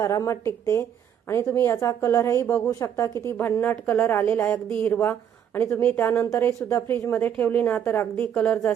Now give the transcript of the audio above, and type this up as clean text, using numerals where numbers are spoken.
आरामात टिकते. आणि तुम्ही याचा कलरही बघू शकता, किती भन्नाट कलर आलेला आहे, अगदी हिरवा. आणि तुम्ही त्यानंतरही सुद्धा फ्रीजमध्ये ठेवली ना तर अगदी कलर.